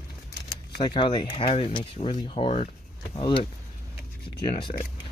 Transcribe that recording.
It's like how they have it makes it really hard. Oh look, it's a Genesect.